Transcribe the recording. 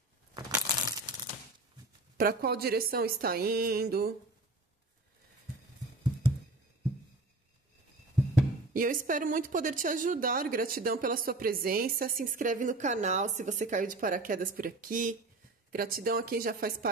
Para qual direção está indo. E eu espero muito poder te ajudar. Gratidão pela sua presença. Se inscreve no canal se você caiu de paraquedas por aqui. Gratidão a quem já faz parte.